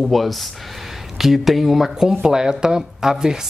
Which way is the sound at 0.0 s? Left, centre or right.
Centre.